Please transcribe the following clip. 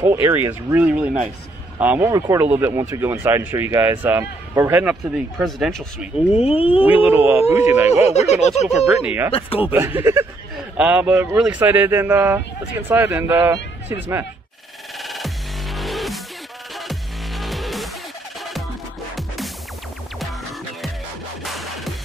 Whole area is really, really nice. We'll record a little bit once we go inside and show you guys. But we're heading up to the presidential suite. Ooh. We a little bougie night. Whoa, we're going old school for Brittany, huh? Let's go, baby. But really excited, and let's get inside and see this match.